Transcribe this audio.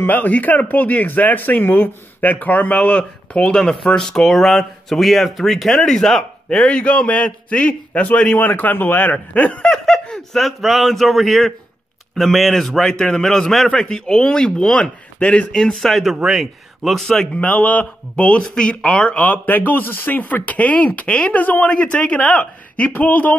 He kind of pulled the exact same move that Carmella pulled on the first go around. So we have three Kennedys out. There you go, man. See? That's why I didn't want to climb the ladder. Seth Rollins over here. The man is right there in the middle. As a matter of fact, the only one that is inside the ring. Looks like Mella, both feet are up. That goes the same for Kane. Kane doesn't want to get taken out. He pulled